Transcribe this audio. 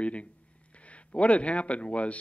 Reading. But what had happened was